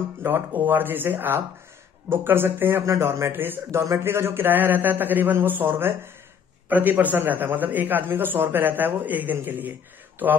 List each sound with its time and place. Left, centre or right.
0.2 s a man's voice: right